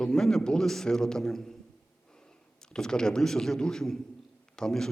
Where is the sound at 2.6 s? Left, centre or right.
Centre.